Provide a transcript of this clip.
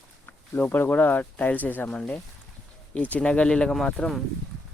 లోపల కూడా టైల్స్ వేసామండి. ఈ చిన్న గల్లీలకు మాత్రం.